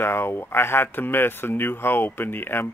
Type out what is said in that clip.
So I had to miss A New Hope in the